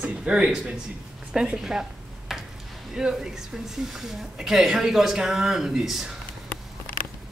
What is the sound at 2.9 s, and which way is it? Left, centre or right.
Speech, centre.